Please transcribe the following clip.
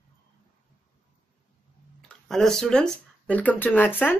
Hello students, welcome to Maths and